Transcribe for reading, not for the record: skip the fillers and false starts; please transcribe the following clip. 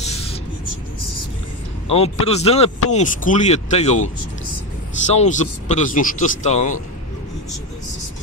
Ама през деня е пълно с коли, е тегаво. Само за през нощта става.